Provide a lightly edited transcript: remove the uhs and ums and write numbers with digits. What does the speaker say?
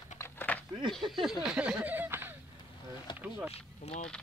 See? That's cool. Come on.